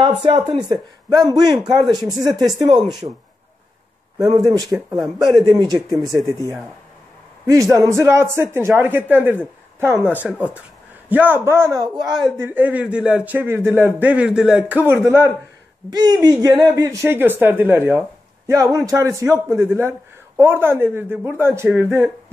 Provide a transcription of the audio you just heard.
Hapse atın iste. Ben buyum kardeşim, size teslim olmuşum. Memur demiş ki, ulan böyle demeyecektin bize dedi ya. Vicdanımızı rahatsız ettin, hareketlendirdin. Tamam lan sen otur. Ya bana evirdiler, çevirdiler, devirdiler, kıvırdılar. Bir gene bir şey gösterdiler ya. Ya bunun çaresi yok mu dediler. Oradan evirdi, buradan çevirdi.